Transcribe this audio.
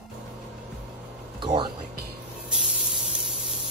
Garlic.